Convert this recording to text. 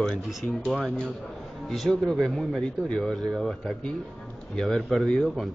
25 años, y yo creo que es muy meritorio haber llegado hasta aquí y haber perdido con.